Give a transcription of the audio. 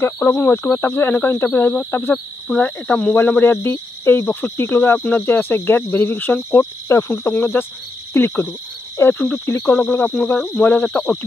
অলপ সময় ৱেইট কৰিব। তাৰপিছত এনেকুৱা ইণ্টাৰফেচ আহিব। তাৰপিছত আপোনাৰ এটা মোবাইল নম্বৰ ইয়াত দি এই বক্সত টিক লগাই আপোনাৰ যে আছে gate verification code, এই অপশ্যনটোত আপোনালোকে জাষ্ট ক্লিক কৰি দিব। এই অপশ্যনটোত ক্লিক কৰাৰ লগে লগে আপোনালোকৰ মোবাইলত এটা OTP।